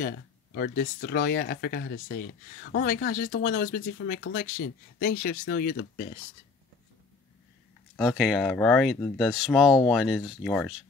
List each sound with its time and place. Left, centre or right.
0.6 s speech: left
7.9 s speech: centre